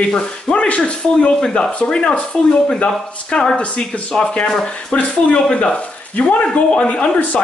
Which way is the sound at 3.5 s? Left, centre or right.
Left.